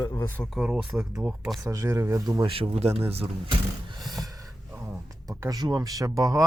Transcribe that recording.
Високорослих двох пасажирів, я думаю, що буде незручно. От, покажу вам ще багато.